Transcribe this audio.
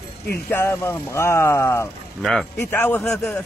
Ij lkarama temɣar. Nɛam. Itɛawed